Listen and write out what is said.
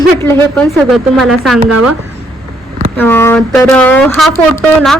म्हटलं हे पण सगळं तुम्हाला सांगावं. तर हा फोटो ना.